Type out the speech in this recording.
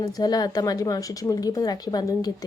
झालं, आता माझी मावशीची मुलगी पण राखी बांधून घेते.